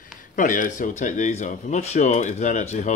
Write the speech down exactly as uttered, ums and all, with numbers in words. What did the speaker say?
Rightio, so we'll take these off. I'm not sure if that actually holds.